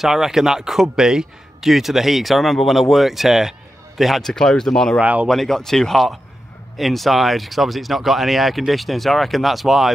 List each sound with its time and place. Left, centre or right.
0.0 s speech: centre
5.0 s speech: centre
5.3 s speech: centre